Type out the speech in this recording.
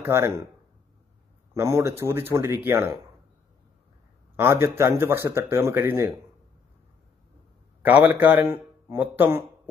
കാരൻ നമ്മോട് ചോദിച്ചുകൊണ്ടിരിക്കുകയാണ്. ആദ്യത്തെ 5 വർഷത്തെ ടേം കഴിഞ്ഞ് കാവൽക്കാരൻ മൊത്തം.